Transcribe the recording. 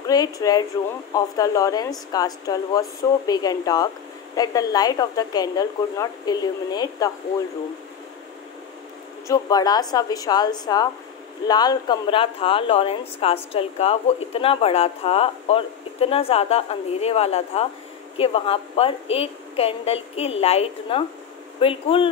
Great red room of the Lawrence Castle was so big and dark that the light of the candle could not illuminate the whole room. जो बड़ा सा विशाल सा लाल कमरा था Lawrence castle का, वो इतना बड़ा था और इतना ज़्यादा अंधेरे वाला था कि वहाँ पर एक कैंडल की लाइट ना बिल्कुल।